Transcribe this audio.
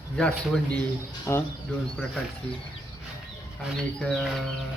जास्वंदी. दोन प्रकारची आणि एक.